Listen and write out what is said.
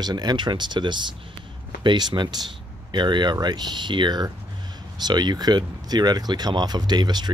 There's an entrance to this basement area right here. So you could theoretically come off of Davis Street.